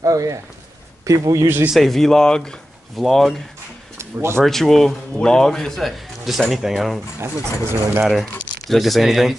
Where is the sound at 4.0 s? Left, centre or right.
Right.